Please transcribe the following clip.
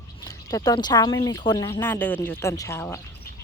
แต่ตอนเช้าไม่มีคนนะน่าเดินอยู่ตอนเช้าอะ